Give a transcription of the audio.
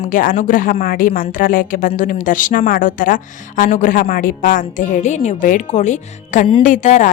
ನಮಗೆ ಅನುಗ್ರಹ ಮಾಡಿ, ಮಂತ್ರಾಲಯಕ್ಕೆ ಬಂದು ನಿಮ್ಮ ದರ್ಶನ ಮಾಡೋ ಥರ ಅನುಗ್ರಹ ಮಾಡಿಪ್ಪ ಅಂತ ಹೇಳಿ ನೀವು ಬೇಡ್ಕೊಳ್ಳಿ. ಖಂಡಿತ.